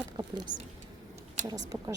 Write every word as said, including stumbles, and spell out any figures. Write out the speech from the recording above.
Плюс. Зараз покажу.